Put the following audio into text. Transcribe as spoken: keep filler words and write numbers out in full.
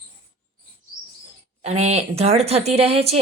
અને દ્રઢ થતી રહે છે.